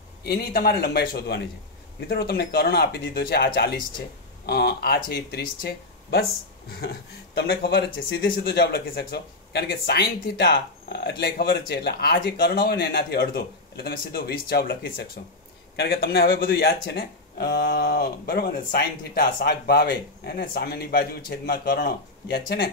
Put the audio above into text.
એની તમારે લંબાઈ શોધવાની છે. મિત્રો, તમને કર્ણ આપી દીધો છે, આ 40 છે, આ છે એ 30 છે. બસ, તમને ખબર જ છે, સીધે સીધો જવાબ લખી શકશો, કારણ કે સાઇન થીટા એટલે ખબર જ છે, એટલે આ જે કર્ણ હોય ને એનાથી અડધો, એટલે તમે સીધો 20 જવાબ લખી શકશો, કારણ કે તમને હવે બધું યાદ છે ને, બરોબર ને? સાઇન થીટા શાક ભાવે હે ને, સામેની બાજુ છેદમાં કર્ણ, યાદ છે ને?